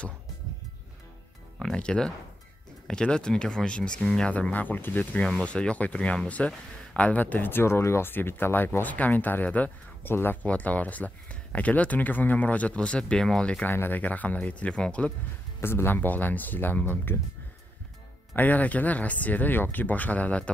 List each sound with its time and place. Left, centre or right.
1.8 s speech: centre
4.3 s speech: left
5.2 s speech: centre; by 7.6 s left
7.6 s speech: left
10.1 s speech: left
10.4 s speech: left
13.7 s speech: left
15.6 s speech: left
18.3 s speech: left